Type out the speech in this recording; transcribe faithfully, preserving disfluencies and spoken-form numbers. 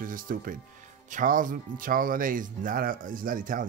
Is stupid. Charles Charles Martinet is not a, is not Italian.